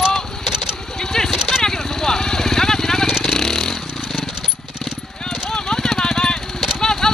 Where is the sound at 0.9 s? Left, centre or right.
Centre.